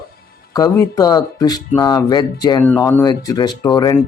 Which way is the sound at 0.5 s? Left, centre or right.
Centre.